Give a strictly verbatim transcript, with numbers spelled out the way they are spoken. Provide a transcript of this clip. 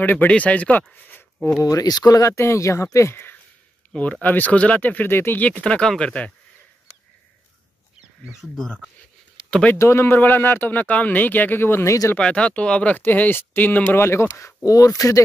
थोड़ी बड़ी साइज का, और इसको लगाते हैं यहाँ पे और अब इसको जलाते हैं, फिर देखते हैं ये कितना काम करता है। तो भाई दो नंबर वाला अनार तो अपना काम नहीं किया क्योंकि वो नहीं जल पाया था। तो अब रखते हैं इस तीन नंबर वाले को और फिर देख।